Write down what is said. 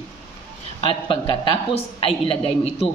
At pagkatapos ay ilagay mo ito.